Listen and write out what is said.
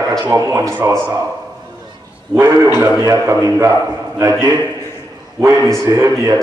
Atakachoamua ni sawa sawa. Wewe una miaka mingapi? Na je, wewe ni sehemu ya